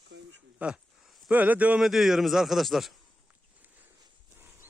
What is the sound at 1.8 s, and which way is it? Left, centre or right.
A man's voice, centre.